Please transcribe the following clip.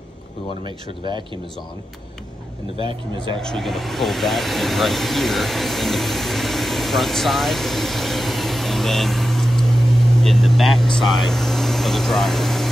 We want to make sure the vacuum is on, and the vacuum is actually going to pull vacuum right here in the front side and then in the back side of the dryer.